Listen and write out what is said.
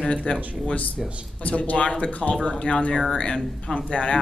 It, that was Yes. to block the culvert down there and pump that out.